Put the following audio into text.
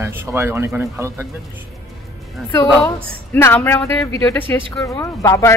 সবাই অনেক অনেক ভালো থাকবেন। সো না, আমরা আমাদের ভিডিওটা শেষ করব। বাবার।